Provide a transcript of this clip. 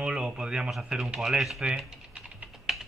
O podríamos hacer un coalesce.